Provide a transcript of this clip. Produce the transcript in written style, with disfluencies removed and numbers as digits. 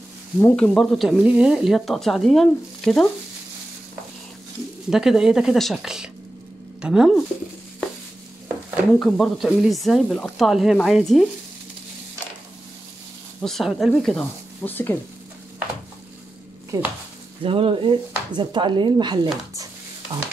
ممكن برضو تعمليه إيه اللي هي التقطيعه دي كده، ده كده إيه، ده كده شكل، تمام. ممكن برضو تعمليه إزاي بالقطاعه اللي هي معايا دي. بص يا حبيبه قلبي كده اهو، بص كده كده، زي هو إيه، زي بتاع اللي هي المحلات اهو.